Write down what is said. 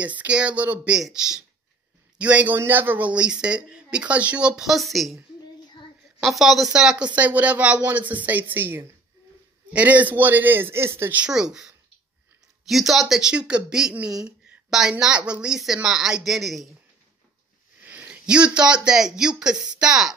You scared little bitch. You ain't gonna never release it because you a pussy. My father said I could say whatever I wanted to say to you. It is what it is. It's the truth. You thought that you could beat me by not releasing my identity. You thought that you could stop.